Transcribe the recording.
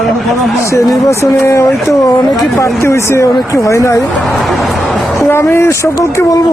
সে নির্বাচনে হয়তো অনেকেই প্রার্থী হয়েছে, অনেকে হয় নাই। তো আমি সকলকে বলবো।